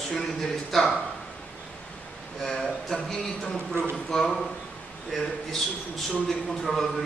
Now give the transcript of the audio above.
Del Estado. También estamos preocupados de su función de Contraloría.